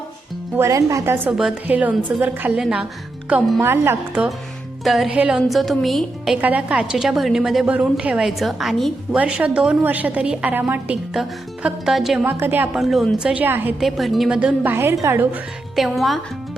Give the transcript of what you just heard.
वरण भातासोबत हे लोणचं जर खाल्लं ना, कमाल लागतं. तर हे लोणचं तुम्ही एखाद्या काचेच्या भरणीमध्ये भरून ठेवायचं आणि वर्ष 2 वर्ष तरी आरामात टिकतं. फक्त जेव्हा कधी आपण लोणचं जे आहे ते भरणीमधून बाहेर काढू तेव्हा.